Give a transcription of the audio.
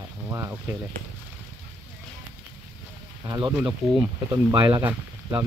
ผมว่าโอเคเลย ลดอุณหภูมิให้ต้นใบแล้วกันเรา